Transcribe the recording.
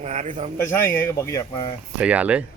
มาด้วยซ้ำ ก็ใช่ไงก็บอกอยากมา แต่อย่าเลย